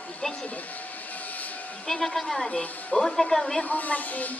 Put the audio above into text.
伊勢市です。伊勢中川で大阪上本町行き。